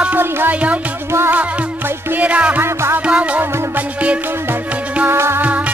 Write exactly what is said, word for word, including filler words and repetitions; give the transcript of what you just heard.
कोलिहा यो गिधवा, बैठे रहा बाबा वो मन बन के सुंदर सिधवा।